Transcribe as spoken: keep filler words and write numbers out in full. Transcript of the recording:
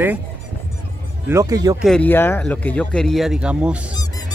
Lo que yo quería, lo que yo quería, digamos,